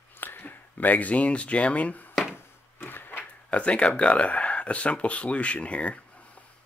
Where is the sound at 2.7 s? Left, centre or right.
Left.